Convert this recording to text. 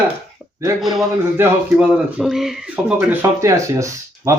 দেখ করে বাজার দেখো কি বাজার আছে, সব পকেটে সবটাই আসি।